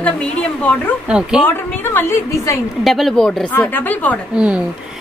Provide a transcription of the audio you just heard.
Medium border. Border మీద మళ్ళీ design. Double borders. Double border.